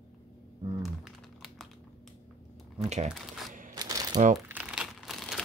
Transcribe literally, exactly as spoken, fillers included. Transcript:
Mm. Okay. Well,